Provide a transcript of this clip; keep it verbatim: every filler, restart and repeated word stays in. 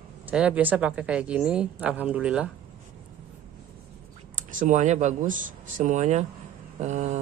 Saya biasa pakai kayak gini, alhamdulillah. Semuanya bagus, semuanya eh,